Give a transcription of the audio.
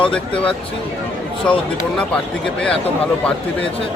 দেখতে পাচ্ছি, উৎসাহ উদ্দীপনা প্রার্থীকে পেয়ে, এত ভালো প্রার্থী পেয়েছে।